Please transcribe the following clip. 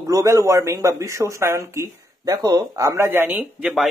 Global warming বা বিশ্ব উষ্ণায়ন কি? দেখো, আমরা জানি যে